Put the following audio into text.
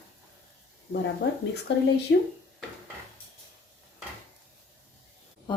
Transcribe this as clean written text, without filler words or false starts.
બરાબર મિક્સ કરી લઈશું.